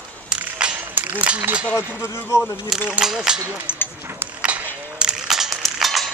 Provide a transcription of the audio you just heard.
Vous pouviez faire un tour de deux bornes et venir vers moi là, c'est bien.